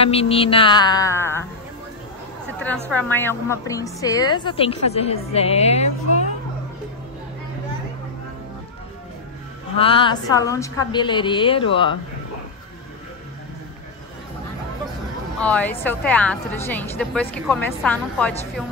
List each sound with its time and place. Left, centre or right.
0.0 s a woman's voice: centre
2.6 s a woman's voice: centre; by 6.2 s left
9.8 s a woman's voice: centre
15.4 s a woman's voice: centre